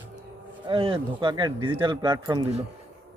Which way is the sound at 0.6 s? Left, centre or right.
Right.